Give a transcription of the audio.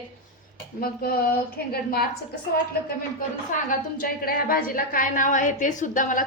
मग खेंगड मग आजचं कसं वाटलं कमेंट करून सांगा. तुमच्या इकडे ह्या भाजीला काय नाव आहे ते सुद्धा मला.